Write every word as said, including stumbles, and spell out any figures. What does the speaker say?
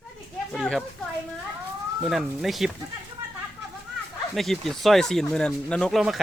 สวัสดีครับ เมื่อนั้นในคลิป ในคลิปกินสร้อยซีนมื้อนั้นนนกเรามา